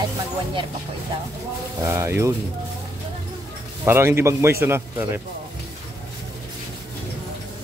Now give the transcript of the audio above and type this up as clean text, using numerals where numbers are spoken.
At mag 1 year pa po ito. Ah, yun. Parang hindi mag-moist na sa rep.